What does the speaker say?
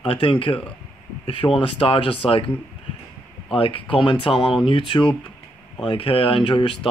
I think if you want to start, just like comment someone on YouTube, like, hey, I enjoy your stuff.